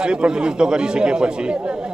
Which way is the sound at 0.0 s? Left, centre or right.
Right.